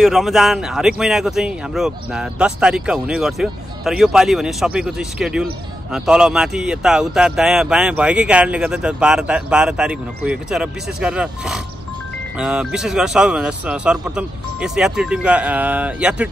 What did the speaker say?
यो रमजान हरेक महिनाको चाहिँ हाम्रो 10 तारिकका हुने गर्थ्यो, तर यो पालि भने सबैको चाहिँ स्केड्युल तल माथि यता उता दायाँ बायाँ भएकै कारणले गर्दा 12 तारिक हुन पुगेको छ। र विशेष गरेर सबैभन्दा सर्वप्रथम यस यात्री टिमका।